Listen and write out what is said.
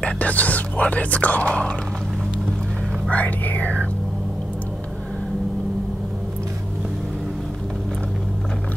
And this is what it's called right here.